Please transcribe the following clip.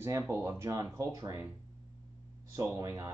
Example of John Coltrane soloing on.